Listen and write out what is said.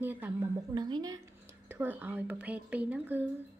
គ្នាតែមួយមុខហ្នឹងឯណាធ្វើឲ្យប្រភេទពីរហ្នឹងគឺ។